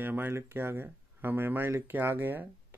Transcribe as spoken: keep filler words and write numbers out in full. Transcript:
M आई लिख के आ गए, हम एम आई लिख के आ गए हैं।